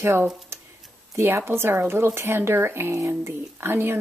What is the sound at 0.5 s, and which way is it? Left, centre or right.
Tick-tock, right.